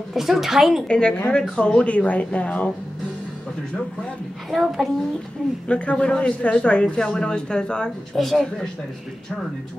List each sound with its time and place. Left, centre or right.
0.1 s speech: centre
0.8 s a man's voice: centre
4.5 s a child's voice: centre
5.7 s a man's voice: left
8.2 s a child's voice: centre